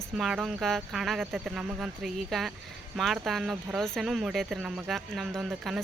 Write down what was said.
ಮಾಡೋಂಗೆ ಕಾಣಾಕತ್ತೈತ್ರಿ ನಮಗಂತ್ರು. ಈಗ ಮಾಡ್ತಾ ಅನ್ನೋ ಭರವಸೆನೂ ಮೂಡೈತ್ರಿ ನಮಗೆ. ನಮ್ದೊಂದು ಕನಸು.